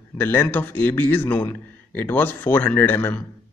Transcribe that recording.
The length of AB is known. It was 400 mm.